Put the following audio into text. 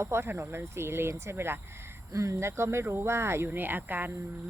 เพราะถนนมันสี่เลนใช่ไหมล่ะ แล้วก็ไม่รู้ว่าอยู่ในอาการ